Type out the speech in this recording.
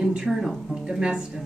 Internal, domestic.